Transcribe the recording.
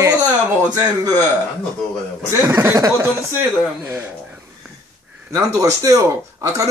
そうだよ、もう全部。何の動画だよ、これ。全部健康党のせいだよ、もう。なんとかしてよ。明る